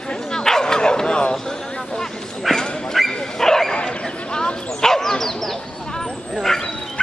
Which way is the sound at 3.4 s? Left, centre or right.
Centre.